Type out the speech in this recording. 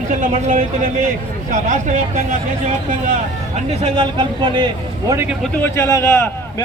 మండలం అయితేనేమి రాష్ట్ర వ్యాప్తంగా, దేశవ్యాప్తంగా అన్ని సంఘాలు కలుపుకొని మోడీకి బుద్ధి వచ్చేలాగా.